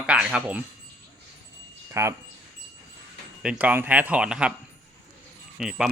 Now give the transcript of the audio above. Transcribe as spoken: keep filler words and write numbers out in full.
อากาศครับผม ครับ เป็นกองแท้ถอดนะครับ นี่ประ